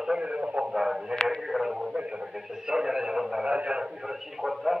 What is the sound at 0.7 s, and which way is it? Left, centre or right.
Radio, centre.